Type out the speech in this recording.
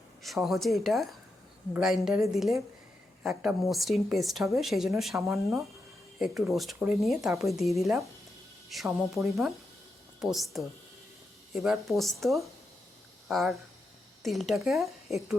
সহজে এটা গ্রাইন্ডারে দিলে একটা মসৃণ পেস্ট হবে, সেই জন্য সামান্য একটু রোস্ট করে নিয়ে তারপরে দিয়ে দিলাম সমপরিমাণ পোস্ত। এবার পোস্ত আর তিলটাকে একটু।